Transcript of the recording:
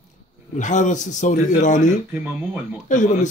والحرس الثوري الإيراني. يجب أن.